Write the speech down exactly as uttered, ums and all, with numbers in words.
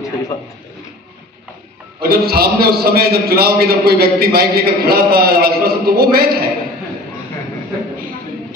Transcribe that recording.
और जब सामने उस समय जब चुनाव के जब कोई व्यक्ति माइक लेकर खड़ा था आश्वासन, तो वो मैं था।